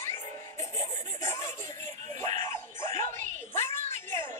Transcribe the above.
Rudy, where are you?